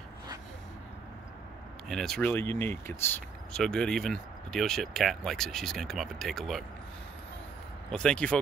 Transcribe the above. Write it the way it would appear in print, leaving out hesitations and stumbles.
And it's really unique. It's so good, even the dealership cat likes it. She's going to come up and take a look. Well, thank you folks.